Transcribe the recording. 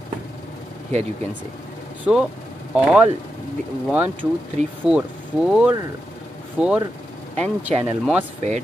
Here you can see. So all 1 2 3 4 4 4 N channel MOSFET.